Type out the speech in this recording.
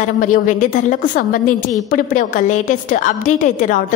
మరియు వెండి ధరలకు సంబంధించి ఇప్పుడిప్పుడే ఒక లేటెస్ట్ అప్డేట్ అయితే రావడం.